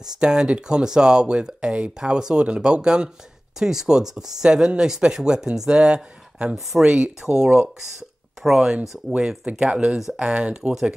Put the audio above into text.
Standard Commissar with a power sword and a bolt gun. 2 squads of 7, no special weapons there, and 3 Taurox Primes with the Gatlers and auto